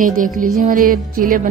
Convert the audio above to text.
ये देख लीजिए हमारे चीले।